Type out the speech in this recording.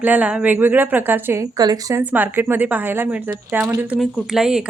आपल्याला वेगवेगळ्या प्रकारचे कलेक्शन्स मार्केटमध्ये पाहायला मिळतात. त्यामधील तुम्ही कुठलाही एखादा.